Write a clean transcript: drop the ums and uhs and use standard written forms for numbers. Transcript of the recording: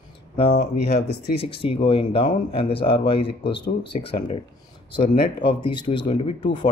Now we have this 360 going down and this RY is equals to 600. So net of these two is going to be 240.